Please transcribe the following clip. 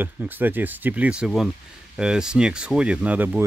Кстати, с теплицы вон снег сходит, надо будет.